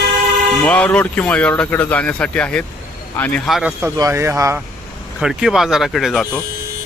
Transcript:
मुळा road किंवा येरवडाकडे जाण्यासाठी आहेत आणि हा रस्ता जो आहे हा खडकी बाजाराकडे जातो.